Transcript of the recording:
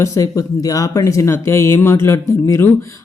అయిపోతుంది. ఆపండి చిన్న అత్తయ్య, ఏం మాట్లాడుతున్నారు మీరు?